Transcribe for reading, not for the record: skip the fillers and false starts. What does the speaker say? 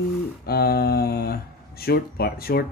Short.